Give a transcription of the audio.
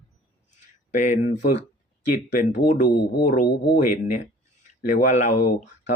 เป็นฝึกจิตเป็นผู้ดูผู้รู้ผู้เห็นเนี่ย เรียกว่าเราถ้า